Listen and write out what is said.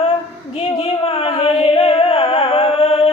घेऊन माहेर गाव.